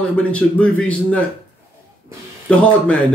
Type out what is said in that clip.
That went into movies and that. The hard man.